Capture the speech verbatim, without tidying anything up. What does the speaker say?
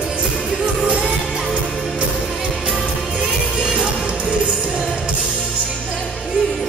You and I, and I'm picking up the pieces. She left me.